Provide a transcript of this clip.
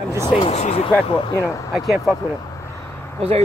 I'm just saying she's a crackpot. You know, I can't fuck with her. Jose.